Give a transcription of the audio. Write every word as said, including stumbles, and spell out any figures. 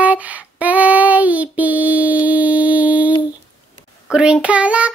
Baby. Green color.